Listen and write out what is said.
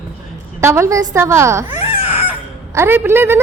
Towel వేస్తావా? అరే పిల్ల ఏదైనా.